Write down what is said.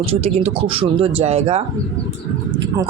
কিন্তু খুব সুন্দর জায়গা।